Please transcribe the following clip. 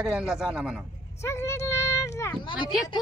सगळ्यांना जाणार म्हणा. आणि केक.